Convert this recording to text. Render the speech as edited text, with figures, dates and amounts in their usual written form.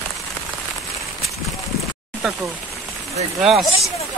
Tako. Yes.